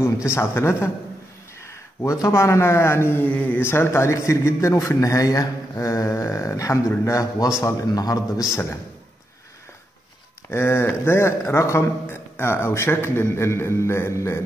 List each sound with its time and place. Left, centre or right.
0.3 s a man's voice: left
3.3 s mantra: centre
3.6 s a man's voice: left
10.5 s a man's voice: left